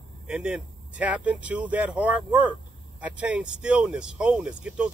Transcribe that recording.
And then tap into that hard work. Attain stillness, wholeness. Get those.